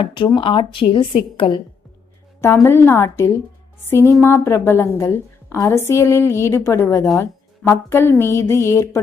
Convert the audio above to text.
மற்றும் ஆட்சியில் சிக்கல். தமிழ்நாட்டில் சினிமா பிரபலங்கள் அரசியலில் ஈடுபடுவதால் மக்கள் மீது.